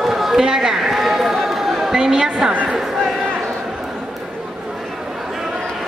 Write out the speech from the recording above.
PH. Premiação.